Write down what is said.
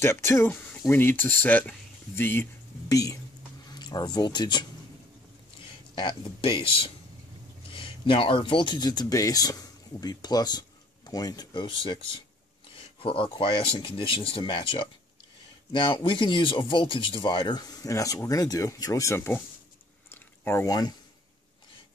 Step two, we need to set VB, our voltage at the base. Now our voltage at the base will be plus 0.06 for our quiescent conditions to match up. Now we can use a voltage divider, and that's what we're going to do. It's really simple. R1.